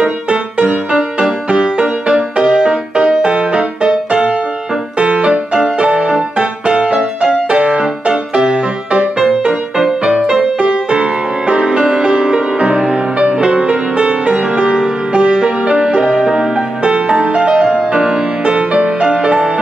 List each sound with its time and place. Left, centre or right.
0.6 s music: right
16.0 s music: centre